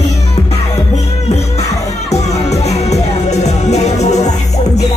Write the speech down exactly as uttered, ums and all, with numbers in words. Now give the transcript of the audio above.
아래 위 위 아래. 내.